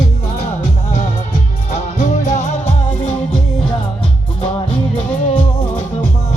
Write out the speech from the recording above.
દીવાના, આહુડા લાવી દીધા મારી રે ઓખમાં.